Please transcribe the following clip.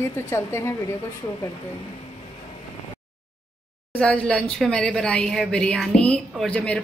तो चलते हैं, वीडियो को शुरू करते हैं। आज लंच में मैंने बनाई है बिरयानी, और जब मेरे